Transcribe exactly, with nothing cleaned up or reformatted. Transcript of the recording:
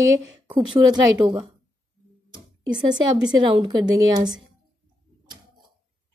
ये खूबसूरत राइट होगा। इस तरह से आप इसे राउंड कर देंगे यहाँ से।